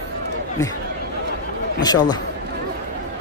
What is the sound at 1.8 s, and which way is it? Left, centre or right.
Speech, centre.